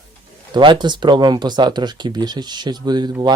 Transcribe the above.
Давайте спробуємо поставити трошки більше, чи щось буде відбуватися.